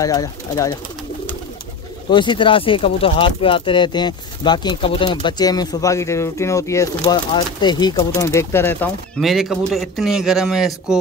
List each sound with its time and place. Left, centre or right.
0.0 s speech: centre
2.0 s speech: centre